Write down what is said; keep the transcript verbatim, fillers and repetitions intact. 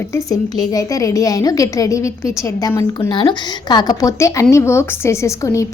సింప్లీగా అయితే రెడీ అయ్యాను. Get ready with me చేద్దాం అనుకున్నాను. కాకపోతే అన్ని వర్క్స్ చేసేసుకొని.